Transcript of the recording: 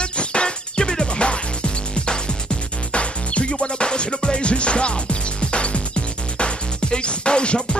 Give me them high. Do you wanna bubble to the blazing star? Exposure.